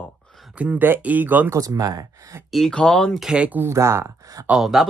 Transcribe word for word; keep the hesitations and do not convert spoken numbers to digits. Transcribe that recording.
근데 이건 거짓말. 이건 개구라. 어, 나.